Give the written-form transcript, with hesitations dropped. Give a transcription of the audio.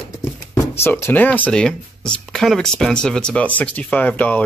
So Tenacity is kind of expensive. It's about $65.